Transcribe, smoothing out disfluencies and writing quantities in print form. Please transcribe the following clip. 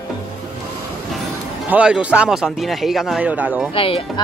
好啦，要做沙漠神殿啊，起緊啊呢度大佬。嚟。